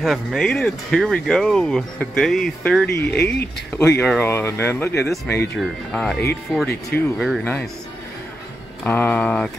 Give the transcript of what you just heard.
Have made it. Here we go. Day 38 we are on, and look at this major. 842, very nice.